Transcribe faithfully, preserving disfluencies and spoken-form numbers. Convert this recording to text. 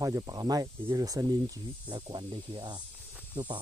话就把脉，也就是森林局来管这些啊，就把。